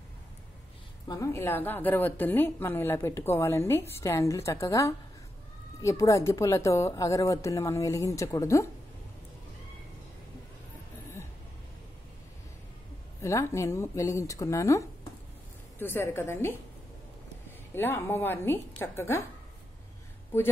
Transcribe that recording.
మనం ఇలాగా అగరవత్తుల్ని మనం ఇలా పెట్టుకోవాలండి. స్టాండ్లు చక్కగా ఎప్పుడు అగ్గిపుల్లతో అగరవత్తుల్ని మనం వెలిగించకూడదు. ఇలా నేను వెలిగించుకున్నాను, చూశారు కదండి. ఇలా అమ్మవారిని చక్కగా పూజ.